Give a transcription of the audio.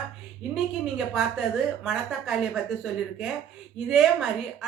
இன்னைக்கு நீங்கள் பார்த்தது மணத்தக்காளியை பற்றி சொல்லியிருக்கேன். இதே மாதிரி.